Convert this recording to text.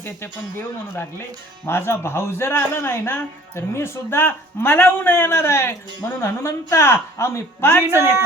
येते, पण देव म्हणू लागले, माझा भाऊ जर आला नाही ना तर मी सुद्धा मला ऊन येणार आहे. म्हणून हनुमंता, आम्ही पाच जण.